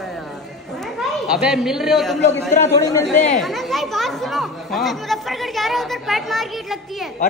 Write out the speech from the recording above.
अबे मिल रहे हो तुम लोग, इस तरह थोड़ी मिलते हैं। भाई बात सुनो, हाँ। मुजफ्फरगढ़ जा रहे हो, उधर पेट मार्केट लगती है।